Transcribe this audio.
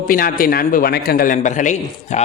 கோபிநாத்தின் அன்பு வணக்கங்கள் நண்பர்களே.